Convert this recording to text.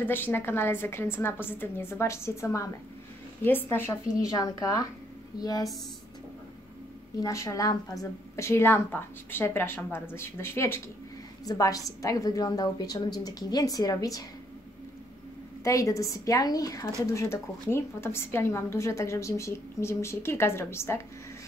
Serdecznie na kanale Zakręcona Pozytywnie. Zobaczcie, co mamy. Jest nasza filiżanka, jest i nasza lampa, czyli lampa, przepraszam bardzo, do świeczki. Zobaczcie, tak wygląda upieczony. Będziemy takich więcej robić. Te idę do sypialni, a te duże do kuchni, bo tam w sypialni mam duże, także będziemy musieli kilka zrobić, tak?